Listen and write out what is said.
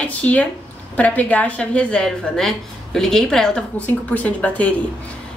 Tia pra pegar a chave reserva, né? Eu liguei pra ela, tava com 5% de bateria.